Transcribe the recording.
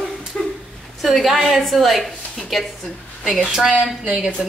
So the guy has to like, he gets the thing of shrimp, and then he gets